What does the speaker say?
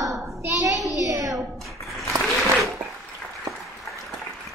Thank you.